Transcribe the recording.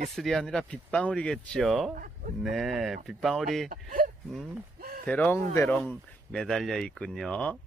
이슬이 아니라 빗방울이겠죠. 네, 빗방울이 대롱대롱 매달려 있군요.